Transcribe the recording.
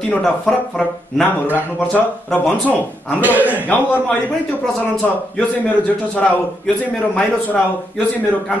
तीनवटा फरक फरक नामहरू राख्नुपर्छ। र भन्छौँ, हाम्रो गाउँघरमा अहिले पनि त्यो प्रचलन छ, यो चाहिँ मेरो जेठो छोरा हो, यो चाहिँ मेरो माइलो छोरा हो, यो चाहिँ मेरो।